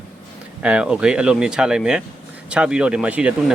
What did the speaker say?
အဲ okay အဲ့လိုမျိုးချလိုက်မယ်ချပြီးတော့ဒီမှာရှိတဲ့သူ့။